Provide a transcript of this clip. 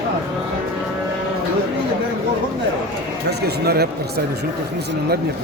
Keşke şunları hep kırsaydın. Şunu kırkmışsın, onlar niye?